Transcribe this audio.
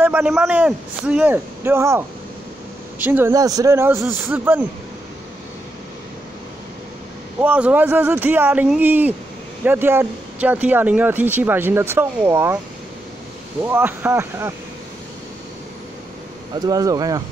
108年4月6号，新转站16点24分。哇，所拍摄是 TR01加 TR02 T700型的车网。哇哈哈！啊，这边是我看一下。